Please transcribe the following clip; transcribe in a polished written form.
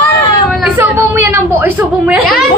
Isubo mo yan ang buo. Isubo mo yan.